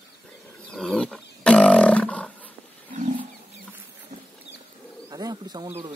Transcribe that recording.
அதே அப்படி சவுண்ட் விடுது.